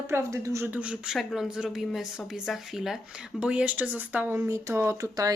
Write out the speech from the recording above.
Naprawdę duży, duży przegląd zrobimy sobie za chwilę, bo jeszcze zostało mi to tutaj.